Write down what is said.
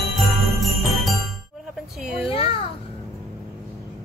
What happened to you? Yeah.